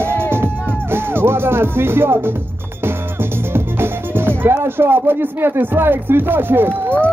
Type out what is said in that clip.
Вот она цветет. Хорошо, аплодисменты, Славик Цветочек.